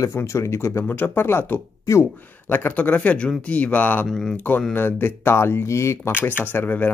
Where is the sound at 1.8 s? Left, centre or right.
Left.